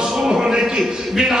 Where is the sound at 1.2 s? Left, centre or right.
Right.